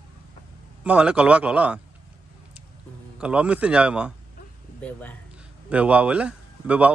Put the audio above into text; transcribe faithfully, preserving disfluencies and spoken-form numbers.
มามาแล้วก็ลวกหรอล่ะ ก็ลวมือเส้นยาวมั้ เบว่า เบว่าเวละเบว่า。